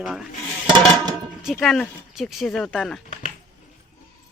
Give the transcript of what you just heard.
बघा, चिकन चिक शिजवताना.